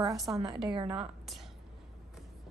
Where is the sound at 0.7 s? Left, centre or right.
Right.